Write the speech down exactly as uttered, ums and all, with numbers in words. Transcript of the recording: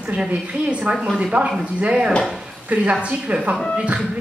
Que j'avais écrit, et c'est vrai que moi au départ je me disais que les articles, enfin les tribunes,